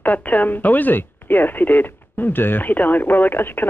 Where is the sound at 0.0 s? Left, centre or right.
Left.